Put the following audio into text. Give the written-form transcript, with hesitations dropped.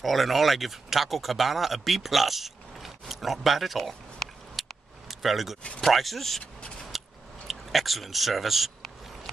All in all, I give Taco Cabana a B+. Not bad at all. Fairly good prices. Excellent service.